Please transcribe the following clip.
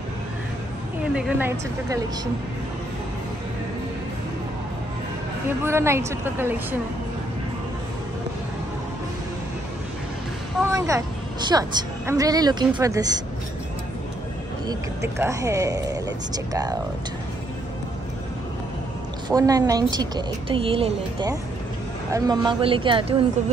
ये देखो night suit का कलेक्शन, ये पूरा नाइट सूट का कलेक्शन है। Oh my god, shorts. I'm really looking for this. ये कितने का है? Let's check out. 499। ठीक है, एक तो ये ले लेते हैं और मम्मा को लेके आती हूँ, उनको भी।